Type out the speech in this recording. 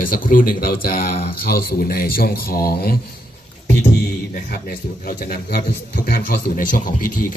สักครู่หนึ่งเราจะเข้าสู่ในช่วงของ พิธีนะครับ ในส่วนเราจะนำทุกท่านเข้าสู่ในช่วงของพิธี